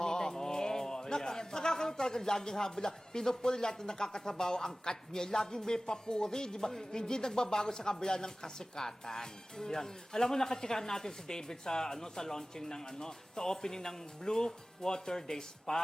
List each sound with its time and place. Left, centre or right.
0.0 s a man's voice: centre